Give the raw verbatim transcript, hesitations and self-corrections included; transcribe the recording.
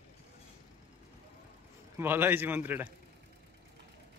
ଭଲ ହେଇଛି ମନ୍ଦିରଟା।